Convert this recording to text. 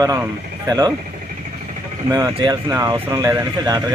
వారం సెలవు, మేము చేయాల్సిన అవసరం లేదనేసి డాక్టర్.